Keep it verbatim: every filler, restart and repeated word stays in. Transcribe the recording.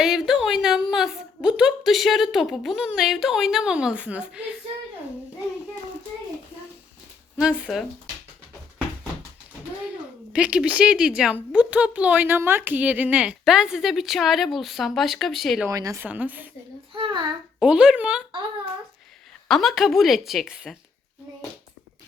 Evde oynanmaz. Bu top dışarı topu. Bununla evde oynamamalısınız. Biz şöyle oynuyoruz. Evet, gel ortaya geç lan. Nasıl? Böyle oynuyoruz. Peki bir şey diyeceğim. Bu topla oynamak yerine ben size bir çare bulsam, başka bir şeyle oynasanız. Mesela. Tamam. Olur mu? Olur. Ama kabul edeceksin. Ne?